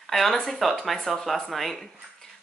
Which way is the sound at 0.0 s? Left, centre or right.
Centre.